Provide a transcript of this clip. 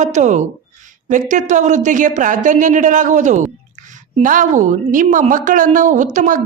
ಮತ್ತು ವ್ಯಕ್ತಿತ್ವ ವೃದ್ಧಿಗೆ ಪ್ರಾಧಾನ್ಯ ನೀಡಲಾಗುವುದು. ನಾವು ನಿಮ್ಮ ಮಕ್ಕಳನ್ನು ಉತ್ತಮ.